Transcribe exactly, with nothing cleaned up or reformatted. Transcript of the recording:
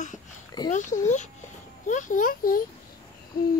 Nah, ya, ya, ya, ya.